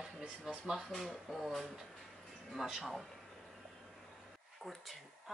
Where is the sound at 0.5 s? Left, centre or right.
Centre.